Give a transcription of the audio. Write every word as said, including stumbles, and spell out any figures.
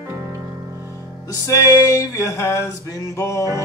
The Savior has been born.